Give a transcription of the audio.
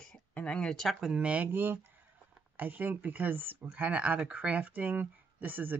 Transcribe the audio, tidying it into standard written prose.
And I'm going to check with Maggie. I think because we're kind of out of crafting, this is a